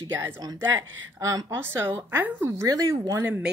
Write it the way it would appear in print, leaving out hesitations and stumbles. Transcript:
You guys on that. Also, I really want to make